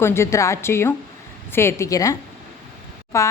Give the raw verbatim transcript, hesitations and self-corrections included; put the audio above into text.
கொஞ்சம் திராட்சையும் சேர்த்திக்கிறேன்.